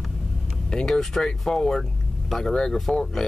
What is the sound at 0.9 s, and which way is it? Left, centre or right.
Speech, centre.